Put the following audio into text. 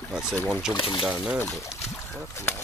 I'd say one jumping down there, but.